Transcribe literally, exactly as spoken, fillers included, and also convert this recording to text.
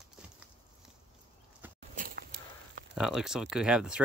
That looks like we have the thread.